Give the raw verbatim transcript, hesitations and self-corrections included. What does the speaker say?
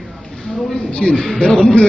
Sini, però comunque.